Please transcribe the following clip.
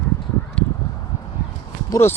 Burası.